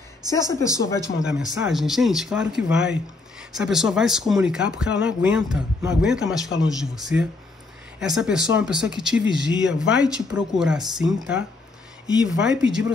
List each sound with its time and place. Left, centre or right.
0.3 s speech: centre
1.2 s speech: centre
12.2 s speech: centre